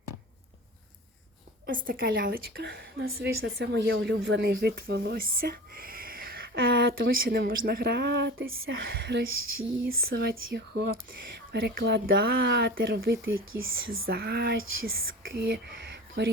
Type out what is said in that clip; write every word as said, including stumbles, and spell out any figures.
Ось така лялечка у нас вийшла. Це моє улюблений вид волосся, е, тому що не можна гратися, розчісувати його, перекладати, робити якісь зачіски.